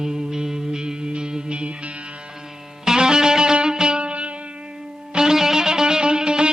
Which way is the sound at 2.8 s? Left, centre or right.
Centre.